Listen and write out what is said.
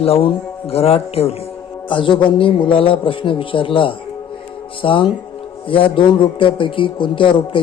लावून घरात ठेवले. आजोबांनी मुलाला प्रश्न विचारला, सांग, या दोन रोपट्यापैकी कोणत्या रोपट्याची?